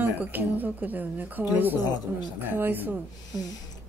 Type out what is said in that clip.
なんか気の毒だよね。かわいそう。気の毒だなと思いましたね。かわいそう。うん。